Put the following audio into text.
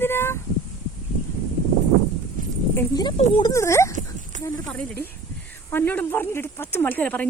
എന്തിനാ ഓടുന്നത്? ഞാനോട് പറഞ്ഞില്ലടി, എന്നോടും പറഞ്ഞില്ലടി, പച്ച മത്സരം പറയും.